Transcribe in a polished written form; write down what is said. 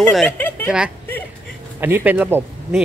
เลยใช่ไหม อันนี้เป็นระบบนี่